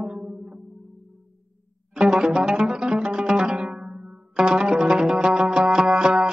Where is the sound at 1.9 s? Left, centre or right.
Centre.